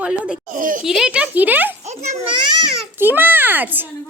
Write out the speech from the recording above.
বলো দেখি। কি রে এটা, কি রে? কি মাছ?